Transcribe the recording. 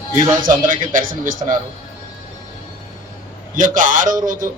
ఈ రోజు అందరికీ దర్శనమిస్తున్నారు. ఈ యొక్క 6వ రోజు.